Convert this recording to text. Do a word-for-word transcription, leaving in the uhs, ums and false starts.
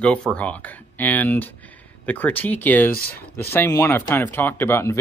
GopherHawk. And the critique is the same one I've kind of talked about in